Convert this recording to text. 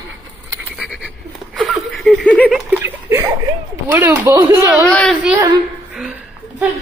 What a bozo.